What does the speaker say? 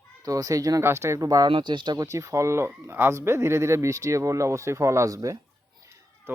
তো সেই জন্য গাছটাকে একটু বাড়ানোর চেষ্টা করছি। ফল আসবে ধীরে ধীরে, বৃষ্টি পড়লে অবশ্যই ফল আসবে। তো।